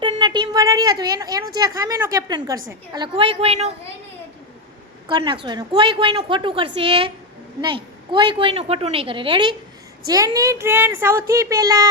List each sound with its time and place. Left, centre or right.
0.0 s a woman's voice: centre
5.0 s a woman's voice: centre